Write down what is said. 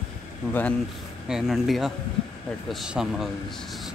When in India it was summers.